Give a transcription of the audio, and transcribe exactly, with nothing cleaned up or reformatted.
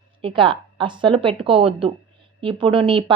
ఇక అస్సలు పెట్టుకోవద్దు. ఇప్పుడు నీ.